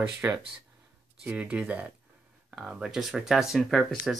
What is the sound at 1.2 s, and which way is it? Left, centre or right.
Speech, centre.